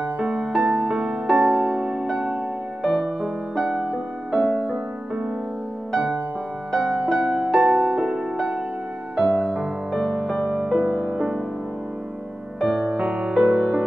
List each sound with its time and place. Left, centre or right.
0.0 s music: centre
3.8 s music: centre
5.9 s music: centre
9.9 s music: centre
12.5 s music: centre
12.8 s music: centre